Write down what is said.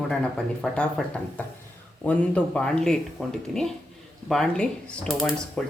ನೋಡೋಣ ಬನ್ನಿ ಫಟಾಫಟ್ ಅಂತ. ಒಂದು ಬಾಣಲಿ ಇಟ್ಕೊಂಡಿದ್ದೀನಿ. ಬಾಣಲಿ ಸ್ಟವ್ ಅಂಟಿಸ್ಕೊಳ್ತೀನಿ.